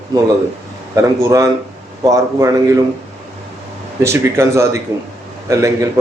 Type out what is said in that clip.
എന്നുള്ളത്. കാരണം ഖുർആൻ ഇപ്പോൾ ആർക്ക് വേണമെങ്കിലും നശിപ്പിക്കാൻ സാധിക്കും, അല്ലെങ്കിൽ.